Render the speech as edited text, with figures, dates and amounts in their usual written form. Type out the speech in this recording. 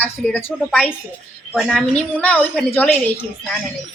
আসলে এটা ছোট পাইছে, কয় না আমি নিমু না, ওইখানে জলেই রেখেছে, আনে নাই।